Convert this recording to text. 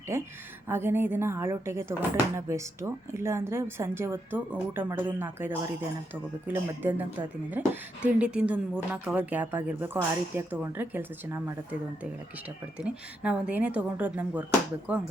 ಹಾಗೆಯೇ ಇದನ್ನು ಹಾಲೊಟ್ಟೆಗೆ ತೊಗೊಂಡ್ರೆ ಇನ್ನೂ ಬೆಸ್ಟು. ಇಲ್ಲಾಂದರೆ ಸಂಜೆ ಹೊತ್ತು ಊಟ ಮಾಡೋದು ಒಂದು 4-5 ಅವರ್ ಇದೆ ಅನ್ನೋದು ತೊಗೋಬೇಕು. ಇಲ್ಲ ಮಧ್ಯಾಹ್ನದಂಗೆ ತಗೋತೀನಿ ಅಂದರೆ ತಿಂಡಿ ತಿಂದು ಒಂದು 3-4 ಅವರ್ ಗ್ಯಾಪ್ ಆಗಿರಬೇಕು. ಆ ರೀತಿಯಾಗಿ ತೊಗೊಂಡ್ರೆ ಕೆಲಸ ಚೆನ್ನಾಗಿ ಮಾಡುತ್ತೆ ಇದು ಅಂತ ಹೇಳೋಕ್ಕೆ ಇಷ್ಟಪಡ್ತೀನಿ. ನಾವು ಒಂದು ಏನೇ ತೊಗೊಂಡ್ರು ಅದು ನಮ್ಗೆ ವರ್ಕ್ ಆಗಬೇಕು. ಹಂಗಾಗಿ.